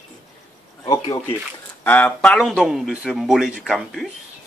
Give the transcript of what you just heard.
Ok. Parlons donc de ce Mbolé du campus.